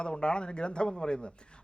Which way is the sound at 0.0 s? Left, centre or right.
Left.